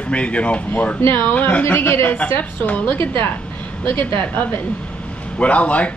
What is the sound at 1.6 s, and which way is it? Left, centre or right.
Speech, left.